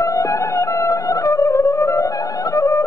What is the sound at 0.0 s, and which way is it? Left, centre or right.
Music, left.